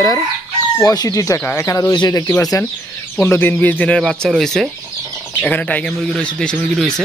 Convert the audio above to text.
65 টাকা। এখানে রয়েছে দেখতে পাচ্ছেন 15 দিন 20 দিনের বাচ্চা রয়েছে। এখানে টাইগার মুরগি রয়েছে, দেশি মুরগি রয়েছে।